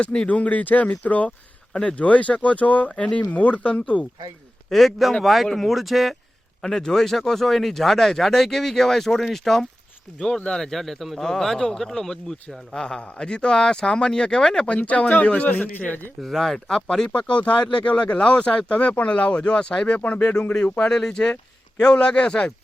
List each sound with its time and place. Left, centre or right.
0.0 s speech: left
4.7 s speech: centre
6.6 s speech: centre
10.3 s speech: centre
14.8 s speech: left
16.2 s speech: centre
17.2 s speech: left
20.7 s speech: centre